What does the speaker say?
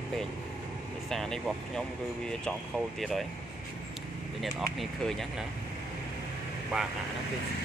ពេកដោយសារនេះរបស់ខ្ញុំគឺវាចង់ខូចទៀតហើយដូចអ្នកទាំងអស់គ្នាឃើញហ្នឹងណាបាទអាហ្នឹងគឺ។